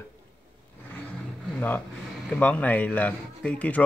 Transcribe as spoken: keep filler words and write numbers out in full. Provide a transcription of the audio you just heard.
Đó, cái món này là cái cái.